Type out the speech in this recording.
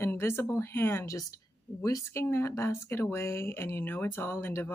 invisible hand just whisking that basket away, and you know it's all in divine.